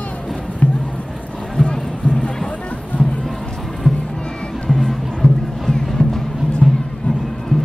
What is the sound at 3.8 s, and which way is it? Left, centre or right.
Music, left.